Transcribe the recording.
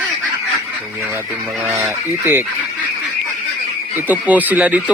Yan yung ating mga itik. Ito po sila dito.